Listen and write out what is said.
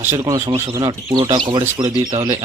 ঘাসের কোনো সমস্যা হবে না, পুরোটা কভারেজ করে দিই তাহলে।